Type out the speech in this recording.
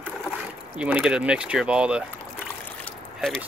You want to get a mixture of all the heavy.